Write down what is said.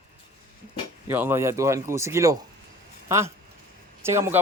Ya Allah, ya Tuhanku, sekilo. Ha? Cakap muka.